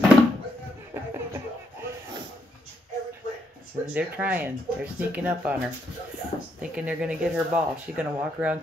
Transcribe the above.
They're trying. They're sneaking up on her, thinking they're going to get her ball. She's going to walk around.